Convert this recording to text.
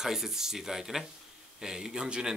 解説していただいてね、40年。